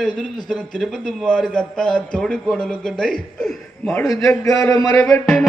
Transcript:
ఎదురు చూస్తున్న తిరుపతి వారికి అత్త తోడి కోడలు ఒకటై మాడు జగ్గాలు మరబెట్టిన.